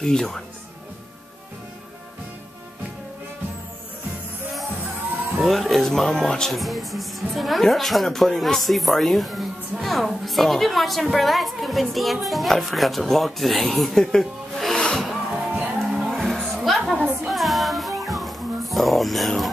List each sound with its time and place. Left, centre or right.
0.0 s speech: centre
5.4 s speech: centre
15.3 s music: right
16.1 s music: centre